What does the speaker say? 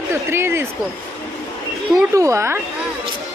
Three తీసుకో. Two టూవా?